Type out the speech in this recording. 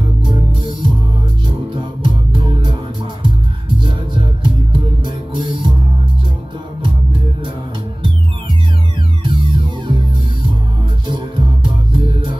When we march out of Babylon, Jah Jah people make we march out of Babylon. So if we march out of Babylon.